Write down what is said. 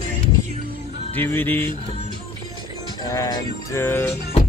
DVD and.